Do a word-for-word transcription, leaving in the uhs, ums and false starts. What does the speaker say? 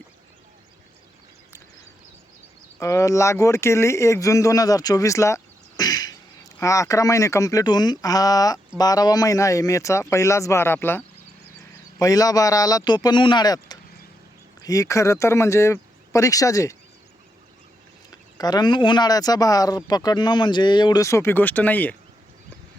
अ, लागवड केली एक जून दोन हजार चोवीसला. हा अकरा महिने कंप्लीट होऊन हा बारावा महिना आहे मेचा, पहिलाच बार आपला. पहिला बार आला तो पण उन्हाळ्यात. ही खरं तर म्हणजे परीक्षाच आहे, कारण उन्हाळ्याचा भार पकडणं म्हणजे एवढं सोपी गोष्ट नाही आहे.